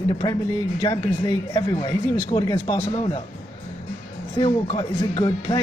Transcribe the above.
In the Premier League, Champions League, everywhere. He's even scored against Barcelona. Theo Walcott is a good player.